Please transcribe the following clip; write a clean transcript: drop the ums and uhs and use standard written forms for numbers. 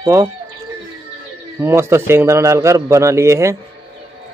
को मस्त सेंगदाना डालकर बना लिए हैं।